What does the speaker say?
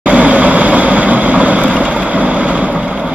(no speech)